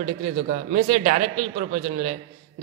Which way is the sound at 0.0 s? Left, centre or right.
Right.